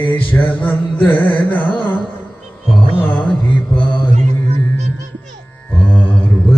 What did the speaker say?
നന്ദന പാഹി പാഹി.